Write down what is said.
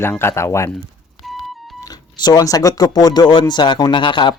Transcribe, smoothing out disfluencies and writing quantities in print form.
Katawan. So ang sagot ko po doon sa kung nakaka